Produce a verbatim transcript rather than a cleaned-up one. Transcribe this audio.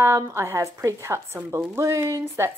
Um, I have pre-cut some balloons. That's